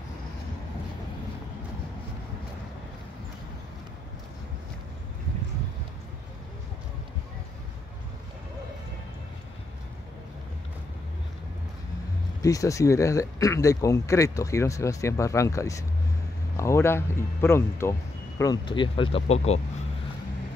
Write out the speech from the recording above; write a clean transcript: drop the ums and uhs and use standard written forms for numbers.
Pistas y veredas de concreto, Jirón Sebastián Barranca, dice. Ahora y pronto, pronto, ya falta poco.